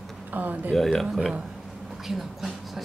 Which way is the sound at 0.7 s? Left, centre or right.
Centre.